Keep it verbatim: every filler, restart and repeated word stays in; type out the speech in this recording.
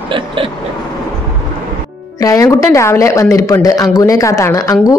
റയാൻകുട്ടൻ രാവിലെ വന്നിരിപ്പുണ്ട്. അങ്കുവിനെ കാത്താണ്. അങ്കു.